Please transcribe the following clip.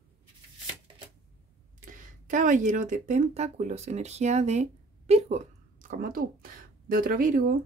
Caballero de Pentáculos, energía de Virgo, como tú. De otro Virgo.